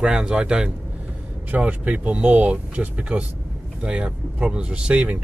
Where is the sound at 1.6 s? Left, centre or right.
Right.